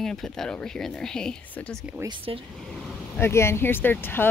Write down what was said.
I'm gonna put that over here in their hay so it doesn't get wasted. Again, here's their tub.